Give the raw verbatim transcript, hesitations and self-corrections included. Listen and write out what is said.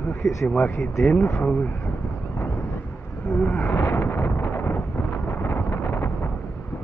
I keep seeing Market Den from. Uh,